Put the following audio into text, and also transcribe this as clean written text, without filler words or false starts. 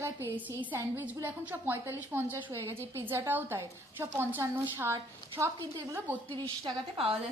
পেয়েছি। এই স্যান্ডউইচগুলো এখন সব 45-50 হয়ে গেছে, পিৎজাটাও তাই সব 55-60, সব কিন্তু এগুলো 32 টাকাতে পাওয়া যাচ্ছে।